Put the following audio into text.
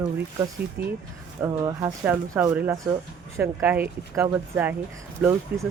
नवरी कशी ती हा शालू सावरेल असं शंका आहे, इतका वज्जा आहे. Blouse piece.